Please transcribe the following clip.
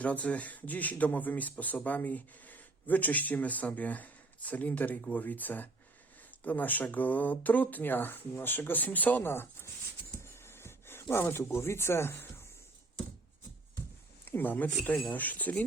Drodzy, dziś domowymi sposobami wyczyścimy sobie cylinder i głowicę do naszego trutnia, do naszego Simsona. Mamy tu głowicę i mamy tutaj nasz cylinder.